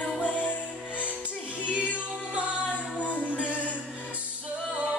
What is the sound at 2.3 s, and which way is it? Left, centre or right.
Music, right.